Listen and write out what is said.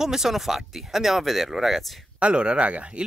Come sono fatti? Andiamo a vederlo, ragazzi. Allora, raga, il